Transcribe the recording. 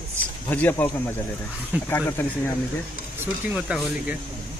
भजिया पाव का मजा ले रहे हैं। का करता नहीं हमनी के? शूटिंग होता होली के।